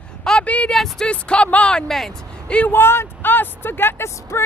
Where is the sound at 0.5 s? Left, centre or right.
Left.